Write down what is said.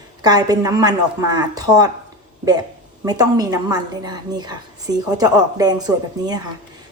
กลายเป็นน้ำมันออกมาทอดแบบไม่ต้องมีน้ำมันเลยนะนี่ค่ะ สีเขาจะออกแดงสวยแบบนี้นะคะ